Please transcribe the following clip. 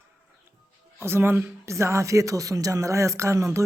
O zaman bize afiyet olsun canlar. Ayaz karnını.